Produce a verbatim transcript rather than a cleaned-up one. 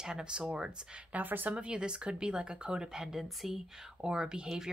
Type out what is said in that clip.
Ten of Swords. Now, for some of you, this could be like a codependency or a behavior.